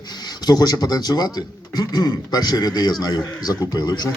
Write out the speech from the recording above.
Хто хоче потанцювати, перші ряди, я знаю, закупили вже.